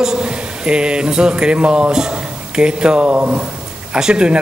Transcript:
Nosotros queremos que esto... Ayer tuve una